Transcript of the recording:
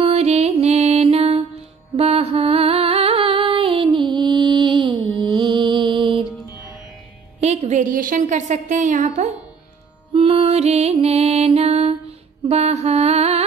मोरे नैना बहाए नीर। एक वेरिएशन कर सकते हैं यहाँ पर, मोरे नैना बहाए।